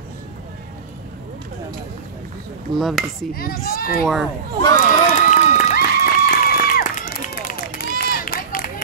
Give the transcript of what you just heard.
Love to see him score.